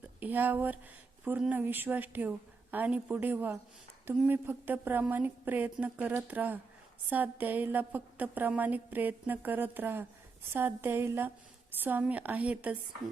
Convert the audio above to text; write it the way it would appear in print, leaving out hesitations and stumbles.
ह्यावर पूर्ण विश्वास ठेव आणि पुढे व्हा. तुम्ही फक्त प्रामाणिक प्रयत्न करत राहा. साथ द्यायला फक्त प्रामाणिक प्रयत्न करत राहा. साथ द्यायला स्वामी आहेतच.